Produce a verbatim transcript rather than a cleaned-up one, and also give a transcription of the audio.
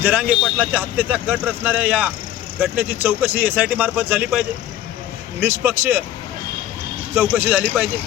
जरांगे पाटलाच्या हत्येचा कट रचणाऱ्या या घटनेची चौकशी S I T मार्फत झाली पाहिजे, निष्पक्ष चौकशी झाली पाहिजे.